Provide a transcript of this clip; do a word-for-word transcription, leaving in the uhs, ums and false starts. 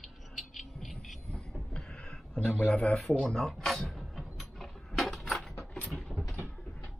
And then we'll have our four nuts.